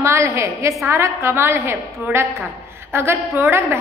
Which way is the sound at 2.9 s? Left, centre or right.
Right.